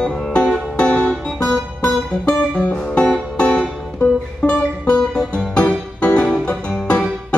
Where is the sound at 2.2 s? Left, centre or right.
Centre.